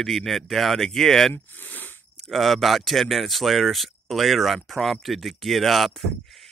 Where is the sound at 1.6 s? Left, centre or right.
Left.